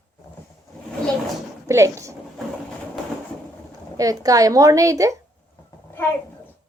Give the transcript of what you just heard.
Black. Black. Evet Gaye, mor neydi? Purple.